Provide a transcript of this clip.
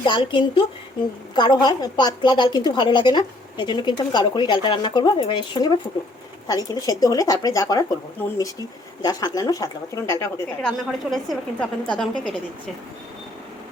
ডাল কিন্তু গাঢ় হয়, পাতলা ডাল কিন্তু ভালো লাগে না, এই জন্য কিন্তু আমি গাঢ় করেই ডালটা রান্না করবো। এবার এর সঙ্গে এবার ফুটুক, তাহলে কিন্তু সেদ্ধ হলে তারপরে যা করার করবো, নুন মিষ্টি যা সাঁতলানো সাঁতলাবো। চলুন ডালটা হতে থাকে। রান্নাঘরে চলে এসেছে, এবার কিন্তু আপনাদের দাদা আমাকে কেটে দিচ্ছে।